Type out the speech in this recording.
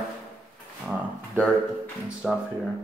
Dirt and stuff here.